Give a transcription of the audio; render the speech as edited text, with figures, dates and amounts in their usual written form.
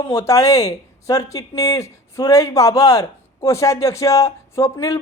मोताळे, सरचिटणीस सुरेश बाबर, कोषाध्यक्ष स्वप्नील.